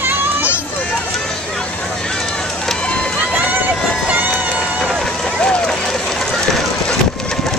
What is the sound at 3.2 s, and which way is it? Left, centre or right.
Run, right.